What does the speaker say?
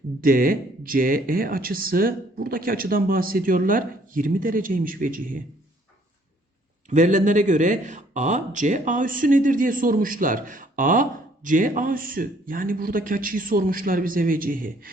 D, C, E açısı buradaki açıdan bahsediyorlar. 20 dereceymiş vecihi. Verilenlere göre A, C, A üssü nedir diye sormuşlar. A, C, A üssü yani buradaki açıyı sormuşlar bize vecihi.